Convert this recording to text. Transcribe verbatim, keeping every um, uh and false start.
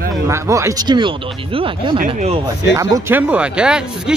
Bu hech kim yo'q dedingiz-ku aka mana. Kim yo'q aka. Ha, bu kim bu aka? Sizga.